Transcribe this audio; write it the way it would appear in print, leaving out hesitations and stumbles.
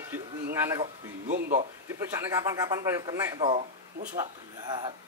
Ringan kok bingung to. Diperiksane kapan-kapan kaya kenek to. Wis lak berat.